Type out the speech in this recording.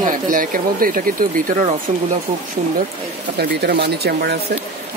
হ্যাঁ, ব্ল্যাক এর মধ্যে। এটা কিন্তু ভিতরের অপশন গুলো খুব সুন্দর। আপনার ভিতরে মানি চেম্বার আছে।